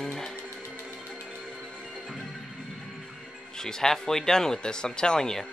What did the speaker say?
She's halfway done with this, I'm telling you.